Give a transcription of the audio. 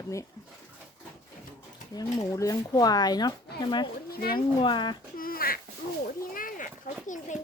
นี้ เลี้ยงหมูเลี้ยงควายเนาะใช่ไหมเลี้ยงวัว หมูที่นั่นอ่ะเขากินเป็น